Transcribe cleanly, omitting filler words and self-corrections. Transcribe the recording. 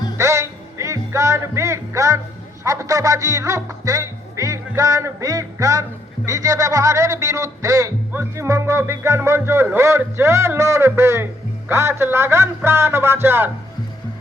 বিজ্ঞান বিজ্ঞান। শব্দবাজি রুখতে। বিজ্ঞান বিজ্ঞান। ডিজে ব্যবহারের বিরুদ্ধে। পশ্চিমবঙ্গ বিজ্ঞান মঞ্চ লড়ছে, লড়বে। গাছ লাগান, প্রাণ বাঁচান।